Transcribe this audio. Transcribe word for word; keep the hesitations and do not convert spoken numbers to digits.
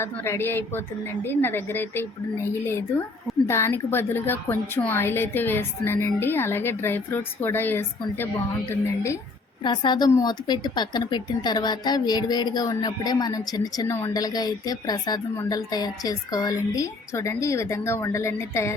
Ready అయిపోతుందండి. నా దగ్గర అయితే ఇప్పుడు నెయ్యి లేదు, దానికి బదులుగా కొంచెం ఆయిల్ అయితే వేస్తున్నానండి. అలాగే డ్రై ఫ్రూట్స్ కూడా వేసుకుంటే బాగుంటుందండి. ప్రసాదం మూత పెట్టి పక్కన పెట్టిన తర్వాత వేడివేడిగా ఉన్నప్పుడే మనం చిన్న చిన్న ఉండలుగా అయితే ప్రసాదం ఉండలు తయారు చేసుకోవాలండి. చూడండి, ఈ విధంగా ఉండలన్నీ తయారు.